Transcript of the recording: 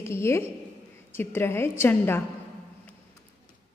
कि ये चित्र है झंडा।